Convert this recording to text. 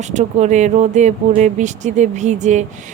কষ্ট করে রোদে পুড়ে বৃষ্টিতে ভিজে।